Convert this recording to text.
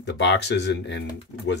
boxes and was